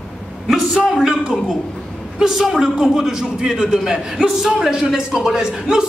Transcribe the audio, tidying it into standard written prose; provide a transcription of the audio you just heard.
Nous sommes le Congo. Nous sommes le Congo d'aujourd'hui et de demain. Nous sommes la jeunesse congolaise. Nous